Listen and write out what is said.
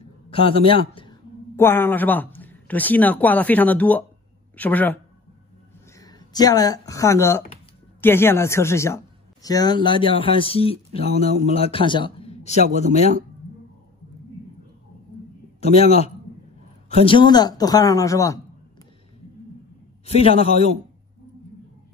看怎么样？挂上了是吧？这个锡呢挂的非常的多，是不是？接下来焊个电线来测试一下，先来点焊锡，然后呢，我们来看一下效果怎么样？怎么样啊？很轻松的都焊上了是吧？非常的好用。